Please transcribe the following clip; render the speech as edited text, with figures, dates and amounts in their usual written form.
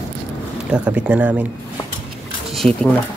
Kakabit na namin. Sisiting na.